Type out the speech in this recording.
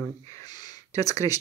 Toți creștinii.